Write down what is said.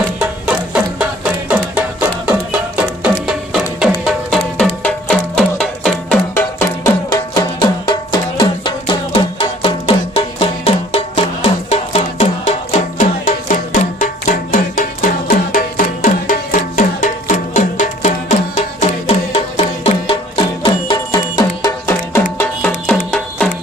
(no speech)